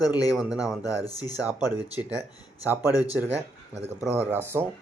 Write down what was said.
குக்கர்லேயே வந்து நான் வந்து அரிசி சாப்பாடு வச்சுட்டேன். சாப்பாடு வச்சுருக்கேன். அதுக்கப்புறம் ரசம்.